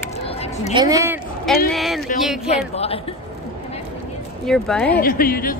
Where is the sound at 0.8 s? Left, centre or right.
Centre.